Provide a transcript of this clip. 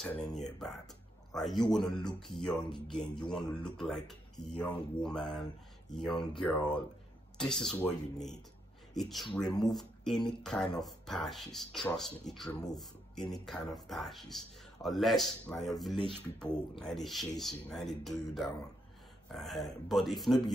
Telling you about, right? You want to look young again. You want to look like young woman, young girl. This is what you need. It remove any kind of patches. Trust me, it remove any kind of patches. Unless now your village people, now they chase you, now they do you that one. But if not be